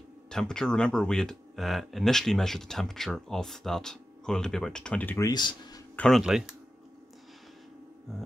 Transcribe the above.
Temperature, remember we had initially measured the temperature of that coil to be about 20 degrees. Currently,